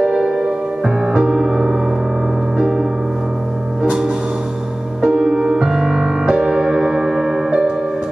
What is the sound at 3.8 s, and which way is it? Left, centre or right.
Music, centre.